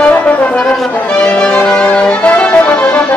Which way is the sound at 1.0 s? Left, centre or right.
Centre.